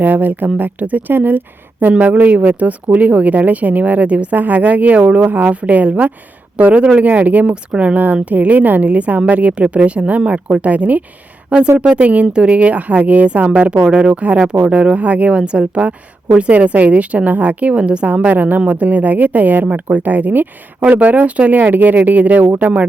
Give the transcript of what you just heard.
Welcome back to the channel. ನನ್ನ ಮಗಳು ಇವತ್ತು ಸ್ಕೂಲಿಗೆ ಹೋಗಿದ್ದಾಳೆ ಶನಿವಾರ ದಿವಸ. ಹಾಗಾಗಿ ಅವಳು ಹಾಫ್ ಡೇ ಅಲ್ವಾ, ಬರೋದ್ರೊಳಗೆ ಅಡುಗೆ ಮುಗಿಸ್ಕೊಳ್ಳೋಣ ಅಂಥೇಳಿ ನಾನಿಲ್ಲಿ ಸಾಂಬಾರಿಗೆ ಪ್ರಿಪ್ರೇಷನ್ನ ಮಾಡ್ಕೊಳ್ತಾ ಇದ್ದೀನಿ. ಒಂದು ಸ್ವಲ್ಪ ತೆಂಗಿನ ತುರಿಗೆ, ಹಾಗೆ ಸಾಂಬಾರು ಪೌಡರು, ಖಾರ ಪೌಡರು, ಹಾಗೆ ಒಂದು ಸ್ವಲ್ಪ ಹುಣಸೆ ರಸ ಇದಿಷ್ಟನ್ನು ಹಾಕಿ ಒಂದು ಸಾಂಬಾರನ್ನು ಮೊದಲನೇದಾಗಿ ತಯಾರು ಮಾಡ್ಕೊಳ್ತಾ ಇದ್ದೀನಿ. ಅವಳು ಬರೋ ಅಷ್ಟರಲ್ಲಿ ಅಡುಗೆ ರೆಡಿ ಇದ್ದರೆ ಊಟ.